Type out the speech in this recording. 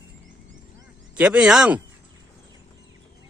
เก็บอีหยัง